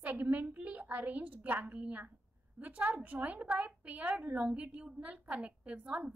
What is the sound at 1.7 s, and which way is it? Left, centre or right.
A woman's voice, right.